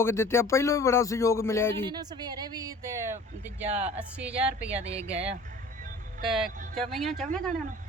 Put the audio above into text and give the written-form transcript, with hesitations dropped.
دتے آ، پہلاں وی بڑا سہیوگ ملیا جی۔ ایہناں نے نا سویرے وی تے دوجا 80,000 روپیہ دے گئے آ تے چوویاں چوویاں جنیاں نوں۔